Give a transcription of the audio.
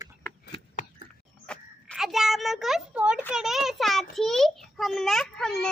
आज हमको सपोर्ट करे, साथ ही हमने।